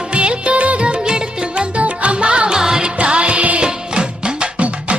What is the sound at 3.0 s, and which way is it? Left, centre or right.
Music, right.